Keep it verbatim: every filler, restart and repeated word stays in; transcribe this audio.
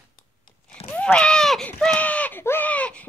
Ouais, ouais, ouais.